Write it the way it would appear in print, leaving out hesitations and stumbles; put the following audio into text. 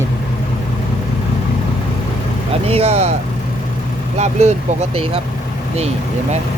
อันนี้ก็ ราบรื่นปกติครับ นี่เห็นไหม